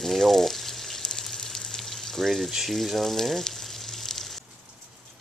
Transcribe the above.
The old grated cheese on there.